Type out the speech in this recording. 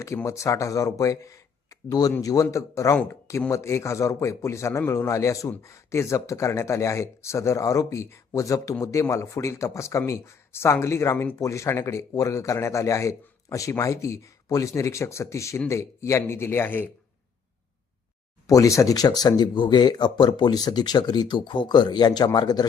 किंमत 60,000 रुपये, दोन जिवंत राऊंड किंमत 1000 रुपये पोलिसांना मिळून आले असून ते जप्त करण्यात आले आहेत. सदर आरोपी व जप्त मुद्देमाल पुढील तपासकामी सांगली ग्रामीण पोलीस ठाण्याकडे वर्ग करण्यात आले आहेत, अशी माहिती पोलीस निरीक्षक सतीश शिंदे यांनी दिली आहे. पोलीस अधीक्षक संदीप घुगे, अप्पर पोलीस अधीक्षक रितू खोखर यांच्या मार्गदर्शनात.